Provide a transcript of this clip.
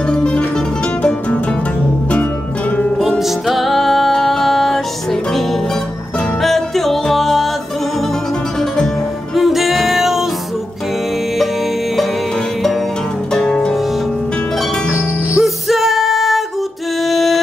Onde estás sem mim, a teu lado? Deus o quis. Cego.